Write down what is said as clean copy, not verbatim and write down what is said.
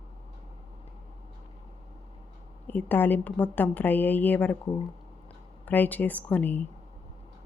ఈ తాలింపు మొత్తం ఫ్రై అయ్యే వరకు ఫ్రై చేసుకొని.